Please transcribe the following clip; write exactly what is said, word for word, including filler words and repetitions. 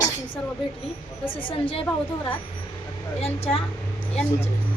सर्व भेटली. तसेच संजय भाऊ थोरात यांच्या यांच्या.